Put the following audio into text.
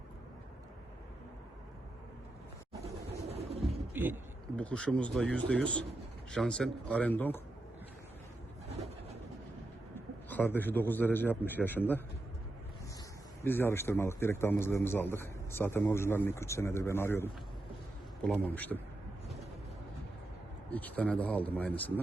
Bu kuşumuz da %100 Jansen Arendonk. Kardeşi 9 derece yapmış yaşında. Biz yarıştırmadık. Direkt damızlığımızı aldık. Zaten orijinalini 2-3 senedir ben arıyordum. Bulamamıştım. İki tane daha aldım aynısından.